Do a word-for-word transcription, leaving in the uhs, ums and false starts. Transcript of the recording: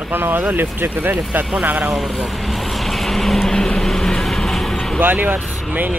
ಕರ್ಕೊಂಡು ಹೋಗೋದು, ಲಿಫ್ಟ್ ಸಿಕ್ಕಿದೆ, ಲಿಫ್ಟ್ ಹತ್ಕೊಂಡು ನಾಗರ ಹೋಗ್ಬಿಡ್ಬೇಕು. ಗಾಲಿವಾಸ್ ಮೇನ್.